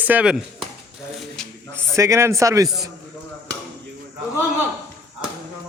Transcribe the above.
7, second hand service.